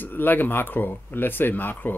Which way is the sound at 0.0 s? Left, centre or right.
Left.